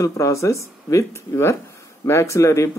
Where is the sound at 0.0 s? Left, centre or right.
Left.